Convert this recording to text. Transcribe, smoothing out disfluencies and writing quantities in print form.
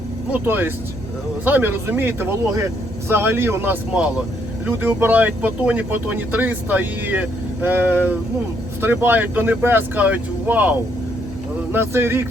Ну, то есть, самі розумієте, вологи взагалі у нас мало. Люди обирають по тоні 300 і ну, стрибають до небес, кажуть: "Вау! На цей рік".